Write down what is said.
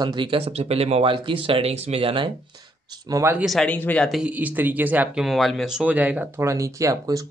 तरीका है, सबसे पहले मोबाइल की सेटिंग्स में जाना है। मोबाइल की सेटिंग्स में जाते ही इस तरीके से आपके मोबाइल में शो हो जाएगा। थोड़ा नीचे आपको।